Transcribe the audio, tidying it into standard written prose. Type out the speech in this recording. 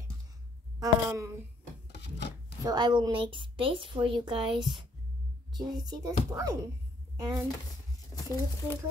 So I will make space for you guys to see the slime and see what we play.